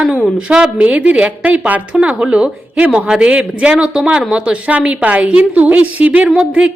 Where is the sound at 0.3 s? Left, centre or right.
Right.